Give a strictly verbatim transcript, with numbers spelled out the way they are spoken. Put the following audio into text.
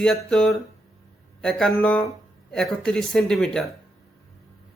ছিয়াত্তর, একান্ন, একত্রিশ সেন্টিমিটার।